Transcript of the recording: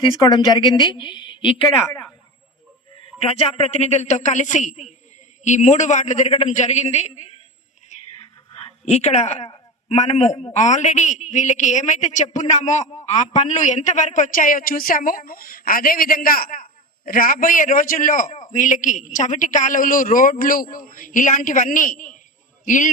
తీసుకోవడం జరిగింది. ఇక్కడ ప్రజాప్రతినిధులతో కలిసి ఈ 3 వార్డులు తిరగడం జరిగింది. ఇక్కడ మనము ఆల్రెడీ వీళ్ళకి ఏమైతే చెప్పున్నామో ఆ పనులు ఎంతవరకు వచ్చాయో చూసాము. అదే విధంగా రాబోయే రోజుల్లో వీళ్ళకి చవిటి కాలువలు, రోడ్లు ఇలాంటివన్నీ ఇళ్ళు.